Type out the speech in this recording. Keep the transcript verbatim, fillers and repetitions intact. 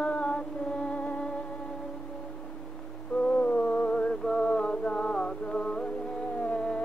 পূর্ব গগনে।